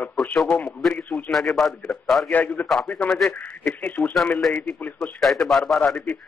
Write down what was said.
पुरुषों को मुखबिर की सूचना के बाद गिरफ्तार किया है, क्योंकि काफी समय से इसकी सूचना मिल रही थी, पुलिस को शिकायतें बार बार आ रही थी।